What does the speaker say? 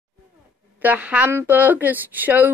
The hamburgers chose.